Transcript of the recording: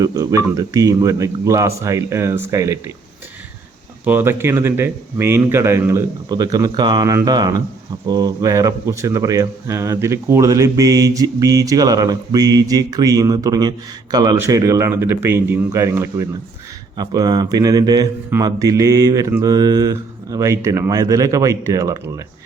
വരുന്നത്, തീം വരുന്നത്, glass skylight. അപ്പോൾ അതൊക്കെയാണ് ഇതിന്റെ മെയിൻ ഘടകങ്ങൾ. അപ്പോൾ ഇതൊക്കെ ഒന്ന് കാണേണ്ടതാണ്. അപ്പോൾ വേറെ കുറിച്ച് എന്താ പറയുക, ഇതിൽ കൂടുതൽ ബീജ് കളറാണ്, ബീജ്, ക്രീം തുടങ്ങിയ കളർ ഷെയ്ഡുകളിലാണ് ഇതിന്റെ പെയിൻറ്റിങ്ങും കാര്യങ്ങളൊക്കെ വരുന്നത്. അപ്പോൾ പിന്നെ ഇതിന്റെ മതിൽ വരുന്നത് വൈറ്റ് തന്നെ, മതിലൊക്കെ വൈറ്റ് കളറല്ലേ.